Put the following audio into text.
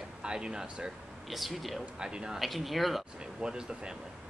I do not, sir. Yes, you do. I do not. I can hear them. What is the family?